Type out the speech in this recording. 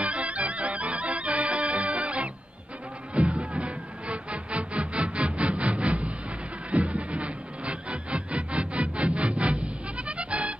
(no speech)